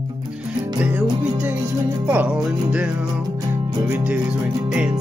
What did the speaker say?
There will be days when you're falling down. There will be days when you're in.